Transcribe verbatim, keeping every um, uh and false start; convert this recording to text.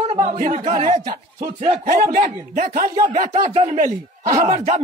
हिनकरे छुछे खोप लागि गेल। देखलियो बेटा जन्मेली हमर।